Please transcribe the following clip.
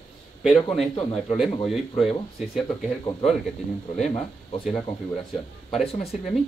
Pero con esto no hay problema. Yo hoy pruebo si es cierto que es el control el que tiene un problema o si es la configuración. Para eso me sirve a mí.